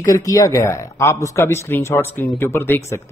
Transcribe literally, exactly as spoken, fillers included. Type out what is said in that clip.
जिक्र किया गया है। आप उसका भी स्क्रीनशॉट स्क्रीन के ऊपर देख सकते हैं।